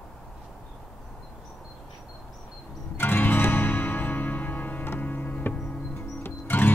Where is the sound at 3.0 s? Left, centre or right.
Left.